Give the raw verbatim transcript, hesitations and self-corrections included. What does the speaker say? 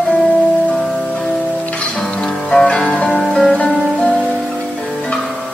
(no speech)